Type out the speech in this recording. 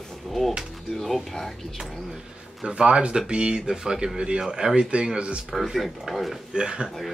The whole package, man. Like, the vibes, the beat, the fucking video, everything was just perfect. Everything about it. Yeah. Like,